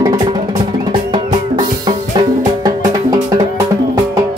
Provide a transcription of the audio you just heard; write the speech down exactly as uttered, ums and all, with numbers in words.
(no speech)